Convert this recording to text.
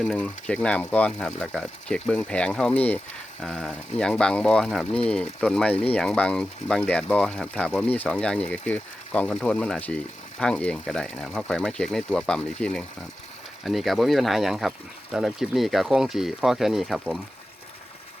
หนึ่งเช็คน้ำก่อนนะครับแล้วก็เช็คเบิ่งแผงเฮามี อิหยังบังบ่นะครับมีต้นไม้มีหยังบังแดดบ่นะครับถ้าบ่มีสองอย่างนี้ก็คือกล่อง control มันอาจสิพังเองก็ได้นะครับเฮาค่อยมาเช็คในตัวปั๊มอีกทีหนึงนะครับ อันนี้ก็บ่มีปัญหาหยังครับสำหรับคลิปนี้ก็คงสิพอแค่นี้ครับผม